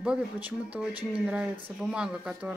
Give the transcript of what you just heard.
Бобби почему-то очень не нравится бумага, которая